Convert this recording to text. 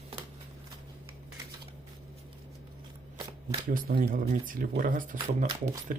Які основні головні цілі ворога стосовно обстрілів?